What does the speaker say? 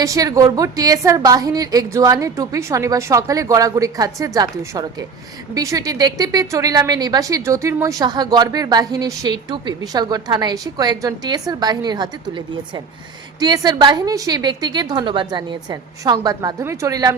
দেশের গর্ব টিএসআর বাহিনীর এক জোয়ানের টুপি শনিবার সকালে গড়াগড়ি খাচ্ছে জাতীয় সড়কে। বিষয়টি দেখতে পেয়ে চরিলামের নিবাসী জ্যোতির্ময় সাহা গর্বের বাহিনীর সেই টুপি বিশালগড় থানায় এসে কয়েকজন টিএসআর বাহিনীর হাতে তুলে দিয়েছেন। টিএসআর বাহিনী সেই ব্যক্তিকে ধন্যবাদ জানিয়েছেন। সংবাদ মাধ্যমে চরিলাম।